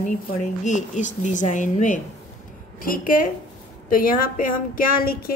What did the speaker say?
पड़ेगी इस डिजाइन में, ठीक है। तो यहाँ पे हम क्या लिखेंगे?